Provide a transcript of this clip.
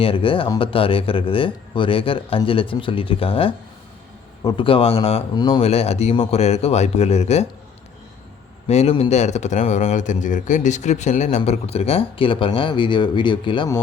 இருக்குது. 56 ஏக்கர் இருக்குது. ஒரு ஏக்கர் 5 லட்சம் சொல்லிட்டு இருக்காங்க. ஒட்டுக்கா வாங்கினா இன்னும் விலை அதிகமாக குறையிறதுக்கு வாய்ப்புகள் இருக்குது. மேலும் இந்த இடத்த பற்றின விவரங்கள் தெரிஞ்சுக்கிறதுக்கு டிஸ்கிரிப்ஷனில் நம்பர் கொடுத்துருக்கேன். கீழே பாருங்கள், வீடியோ கீழே.